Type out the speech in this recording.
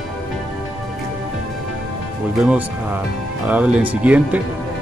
Volvemos a darle en siguiente.